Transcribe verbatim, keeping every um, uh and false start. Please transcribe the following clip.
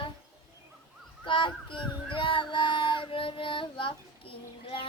காக்கின்றவர் உருவாக்கின்ற.